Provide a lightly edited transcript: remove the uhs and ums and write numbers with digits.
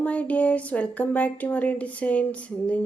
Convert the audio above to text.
My dears, welcome back to Mariam Designs. ഇന്ന്